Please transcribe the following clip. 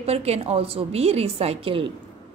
Paper can also be recycled.